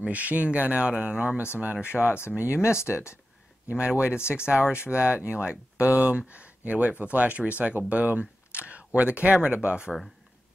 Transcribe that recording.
machine gun out an enormous amount of shots. I mean, you missed it. You might have waited 6 hours for that, and you're like, boom. You gotta wait for the flash to recycle, boom. Or the camera to buffer.